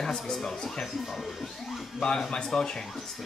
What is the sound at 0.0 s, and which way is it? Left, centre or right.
Speech, centre.